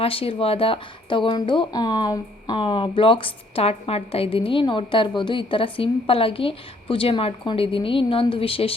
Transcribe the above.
ಆಶೀರ್ವಾದ ತಗೊಂಡು blog start ಮಾಡ್ತಾಯಿದ್ದೀನಿ. ನೋಡ್ತಾ ಇರ್ಬೋದು, ಈ ಥರ ಸಿಂಪಲಾಗಿ ಪೂಜೆ ಮಾಡ್ಕೊಂಡಿದ್ದೀನಿ. ಇನ್ನೊಂದು ವಿಶೇಷ.